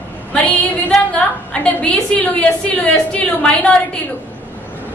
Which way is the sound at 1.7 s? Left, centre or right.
Left.